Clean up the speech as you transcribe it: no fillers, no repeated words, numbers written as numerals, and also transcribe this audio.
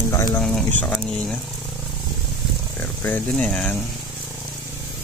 Laki lang nung isa kanina. Pero pwede na yan.